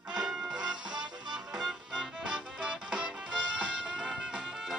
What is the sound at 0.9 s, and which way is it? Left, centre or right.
Music, right.